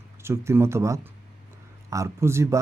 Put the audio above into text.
চুক্তি মতবাদ। আর পুঁজিবাদ।